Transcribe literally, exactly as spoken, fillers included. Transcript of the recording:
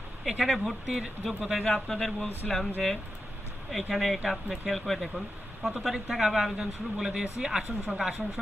এখানে ভর্তির যোগ্যতা যে আপনাদের বলছিলাম যে এইখানে এটা আপনি খেয়াল করে দেখুন কত তারিখ থেকে আবার আবেদন শুরু বলে দিয়েছি। আসন সংখ্যা, আসন।